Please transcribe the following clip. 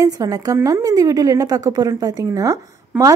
Friends வணக்கம். நம்ம இந்த வீடியோவில் என்ன பார்க்க போகிறோம்னு பார்த்தீங்கன்னா,